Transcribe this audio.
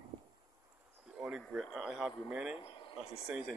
The only great aunt I have remaining, and she sings in.